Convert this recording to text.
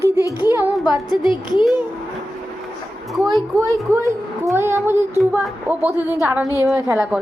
কি দেখি আমার বাচ্চা দেখি, কই কই কই কই আমাদের তুবা। ও প্রতিদিন আটা নিয়ে এভাবে খেলা করে।